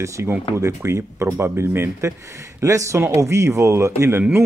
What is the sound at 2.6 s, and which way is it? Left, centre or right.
Speech, right.